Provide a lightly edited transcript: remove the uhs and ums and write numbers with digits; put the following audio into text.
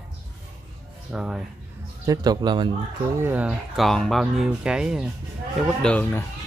Rồi tiếp tục là mình cứ còn bao nhiêu cái quýt đường nè.